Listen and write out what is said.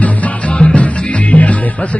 Me pasa.